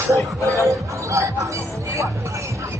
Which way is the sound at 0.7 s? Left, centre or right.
Right.